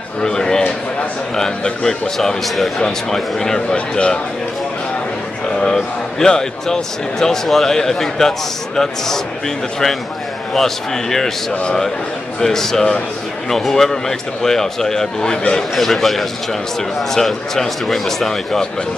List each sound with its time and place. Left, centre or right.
0.2 s a sound: centre
1.3 s speech: centre
5.6 s speech: centre
10.5 s a man's voice: centre